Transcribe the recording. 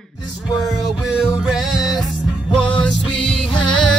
This world will rest once we have.